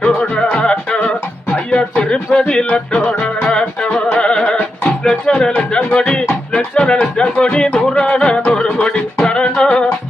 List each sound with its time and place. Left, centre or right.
0.2 s music: centre